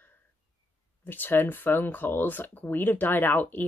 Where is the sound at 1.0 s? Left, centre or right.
Left.